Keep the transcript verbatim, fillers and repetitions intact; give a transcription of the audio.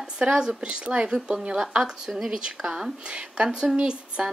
Сразу пришла и выполнила акцию новичка. К концу месяца.